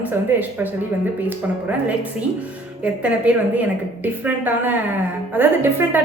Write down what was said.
வந்து எஸ்பெஷலி வந்து பேஸ்ட் பண்ண போகிறேன். Let see எத்தனை பேர் வந்து எனக்கு டிஃப்ரெண்ட்டான, அதாவது டிஃப்ரெண்ட்டாக.